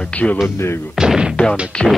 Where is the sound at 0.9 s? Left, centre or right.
Centre.